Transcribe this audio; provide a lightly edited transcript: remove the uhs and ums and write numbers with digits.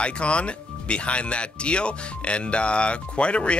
Icahn behind that deal, and quite a reaction.